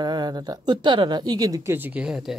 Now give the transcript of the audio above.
으따라라 이게 느껴지게 해야 돼.